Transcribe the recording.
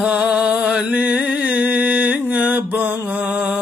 Haline bak.